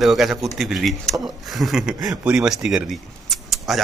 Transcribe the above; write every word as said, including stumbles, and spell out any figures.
देखो कैसा कूदती फिर रही, पूरी मस्ती कर रही। आजा।